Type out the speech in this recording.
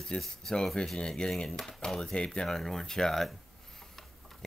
It's just so efficient at getting all the tape down in one shot.